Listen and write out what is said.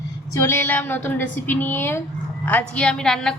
চলে এলাম নতুন রেসিপি নিয়ে। আজকে আমি রান্না